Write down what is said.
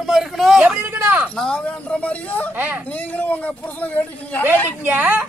இருக்கணும். எப்படி இருக்கணும்? நான் வேண்ட மாதிரியே நீங்களும் உங்க புருஷனை வேண்டிக்கீங்க. வேண்டிக்கங்க.